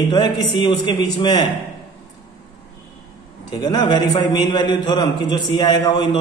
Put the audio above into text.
तो है कि सी उसके बीच में है, ठीक है ना। Verify mean value theorem की जो सी आएगा वो इन।